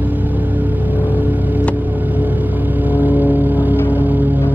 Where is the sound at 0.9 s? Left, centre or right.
Right.